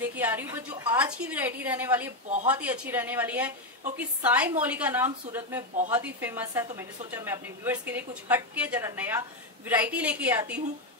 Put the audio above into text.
लेके आ रही हूँ, पर जो आज की वैरायटी रहने वाली है बहुत ही अच्छी रहने वाली है, क्योंकि साई मौली का नाम सूरत में बहुत ही फेमस है। तो मैंने सोचा मैं अपने व्यूअर्स के लिए कुछ हटके जरा नया वैरायटी लेके आती हूँ।